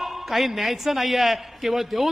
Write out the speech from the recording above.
काही न्यायचं नाही आहे, केवळ देऊन.